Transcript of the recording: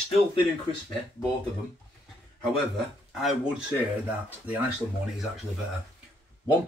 Still thin and crispy, both of them. However, I would say that the Iceland one is actually better. 1.